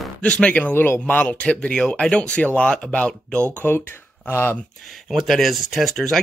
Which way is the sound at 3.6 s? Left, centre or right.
Left.